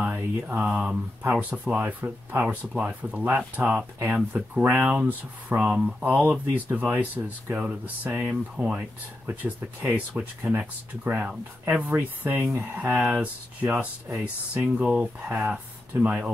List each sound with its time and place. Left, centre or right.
0.1 s mantra: right
1.3 s speech: centre
5.6 s speech: centre